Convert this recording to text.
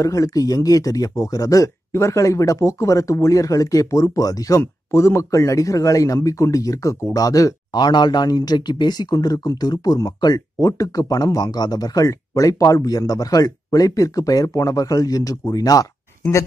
இவர்களுக்கு எங்கே தெரிய போகிறது? இவர்களை விட போக்குவரத்து ஊழியர்களுக்கே பொறுப்பு அதிகம். பொதுமக்கள் நடிகர்களை நம்பிக்கொண்டு இருக்கக்கூடாது. ஆனால் நான் இன்றைக்கு பேசிக் கொண்டிருக்கும் திருப்பூர் மக்கள் ஓட்டுக்கு பணம் வாங்காதவர்கள், உழைப்பால் உயர்ந்தவர்கள், உழைப்பிற்கு பெயர் போனவர்கள் என்று கூறினார். இந்த.